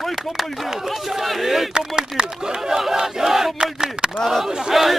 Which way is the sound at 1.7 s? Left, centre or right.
Centre.